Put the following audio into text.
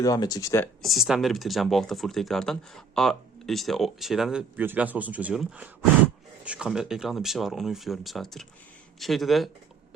Devam edecek işte, sistemleri bitireceğim bu hafta full tekrardan. İşte o şeyden de biyotikten sorusunu çözüyorum. Şu kamera ekranda bir şey var, onu üflüyorum bir saattir. Şeyde de.